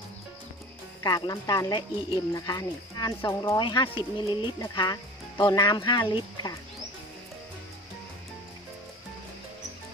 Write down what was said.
กากน้ำตาลและ EM นะคะเนี่ยประมาณ250 มิลลิลิตรนะคะ ต่อน้ำ5 ลิตรค่ะ